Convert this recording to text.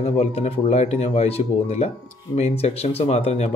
പോലെ തന്നെ ഫുള്ളായിട്ട് ഞാൻ വായിച്ചു പോകുന്നില്ല, മെയിൻ സെക്ഷൻസ് മാത്രം ഞാൻ.